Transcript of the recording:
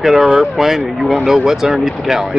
At our airplane and you won't know what's underneath the cowling.